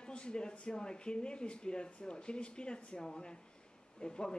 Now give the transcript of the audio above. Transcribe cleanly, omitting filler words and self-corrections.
Considerazione che l'ispirazione può